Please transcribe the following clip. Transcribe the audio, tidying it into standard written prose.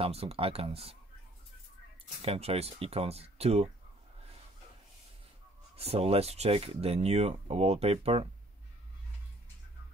Samsung icons. You can choose icons too. So let's check the new wallpaper.